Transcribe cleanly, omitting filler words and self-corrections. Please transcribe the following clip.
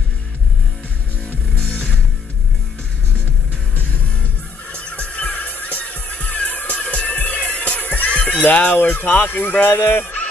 Now we're talking, brother.